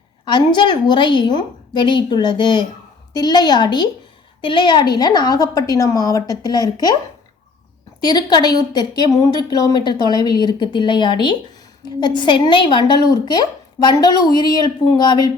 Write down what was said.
அஞ்சல் உரையையும் வெளியிட்டுள்ளது. தில்லையாடியில் நாகப்பட்டினம் மாவட்டத்தில் இருக்குது. திருக்கடையூர் தெற்கே 3 கிலோமீட்டர் தொலைவில் இருக்குது தில்லையாடி. சென்னை வண்டலூருக்கு வண்டலூர் உயிரியல் பூங்காவில்.